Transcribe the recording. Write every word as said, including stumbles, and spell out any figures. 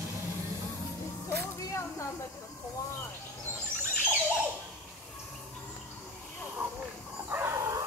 So real なんだけど怖い。